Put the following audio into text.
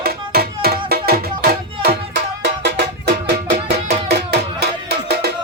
सन्माननीय राजसाहेब.